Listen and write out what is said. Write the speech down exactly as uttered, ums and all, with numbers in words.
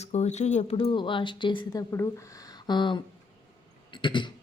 చేసుకోవచ్చు. ఎప్పుడు వాష్ చేసేటప్పుడు.